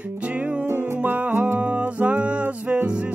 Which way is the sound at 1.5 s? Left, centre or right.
Right.